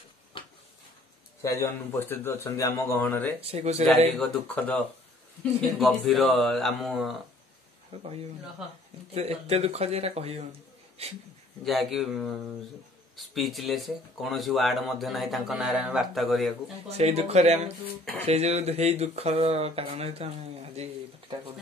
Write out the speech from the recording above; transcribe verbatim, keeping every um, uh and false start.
ସେ ଆଜି ଅନୁପସ୍ଥିତ ଅଛନ୍ତି ଆମ ଗହଣରେ, ସେ ଖୁସିରେ ଯାହାକି ଏକ ଦୁଃଖଦ ଗଭୀର ଆମ କହିହବନି, ଏତେ ଏତେ ଦୁଃଖ ଯେ ଏଟା କହିହବନି। ଯାହାକି ସ୍ପିଚଲେସ୍, କୌଣସି ୱାର୍ଡ ମଧ୍ୟ ନାହିଁ ତାଙ୍କ ନାଁରେ ଆମେ ବାର୍ତ୍ତା କରିବାକୁ। ସେଇ ଦୁଃଖରେ ଆମେ ସେଇ ଯୋଉ ସେଇ ଦୁଃଖର କାରଣ ହେତୁ ଆମେ ଆଜି ପାର୍ଟିଟା କରୁଛୁ।